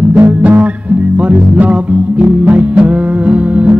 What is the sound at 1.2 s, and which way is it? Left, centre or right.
Music, right.